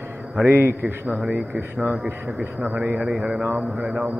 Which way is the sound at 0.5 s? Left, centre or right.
Right.